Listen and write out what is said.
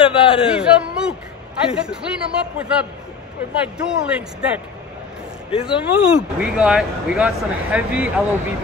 About him. He's a mook. I could clean him up with my Duel Links deck. He's a mook. We got some heavy LOB.